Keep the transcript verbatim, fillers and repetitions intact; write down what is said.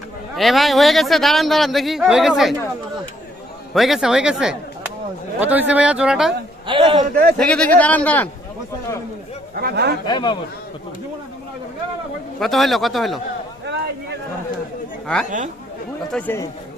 এ ভাই হয়ে গেছে, দাঁড়ান দাঁড়ান দেখি, হয়ে গেছে হয়ে গেছে হয়ে গেছে। কত হয়েছে ভাইয়া জোড়াটা? দেখি দেখি, দাঁড়ান দাঁড়ান, কত হইলো কত হইলো? হ্যাঁ।